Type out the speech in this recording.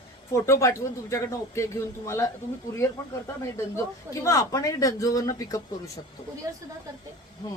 Photo पाठवून तुमच्याकडनं okay घेऊन तुम्हाला, तुम्ही कुरिअर पण करता म्हणजे डंजो हो, courier. किंवा आपणही डंजोवरनं पिकअप करू शकतो. कुरिअर सुद्धा करते.